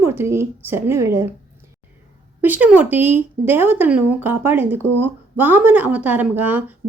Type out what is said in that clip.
విష్ణుమూర్తిని శరణు వేడారు. విష్ణుమూర్తి దేవతలను కాపాడేందుకు వామన అవతారంగా.